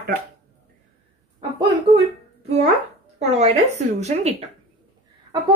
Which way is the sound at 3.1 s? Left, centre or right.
Right.